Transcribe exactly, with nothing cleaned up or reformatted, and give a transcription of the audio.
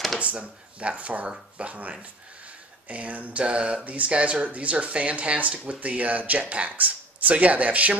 Puts them that far behind. And uh, these guys are these are fantastic with the uh, jetpacks. So yeah, they have shimmer.